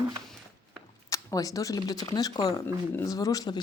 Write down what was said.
Ось, дуже люблю цю книжку, зворушливі.